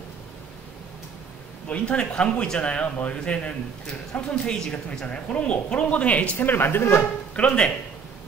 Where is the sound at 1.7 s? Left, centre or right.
Centre.